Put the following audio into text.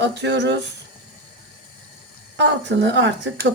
Atıyoruz. Altını artık